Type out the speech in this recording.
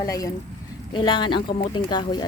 Pala yun. Kailangan ang kamuting kahoy.